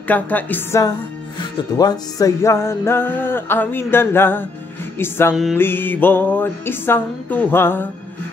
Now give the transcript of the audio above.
Kakaisa, tutuwa saya na aming dala, isang libot, isang tuwa.